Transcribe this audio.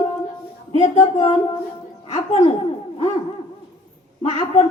देतो कोण? आपणच. हा, मग आपण.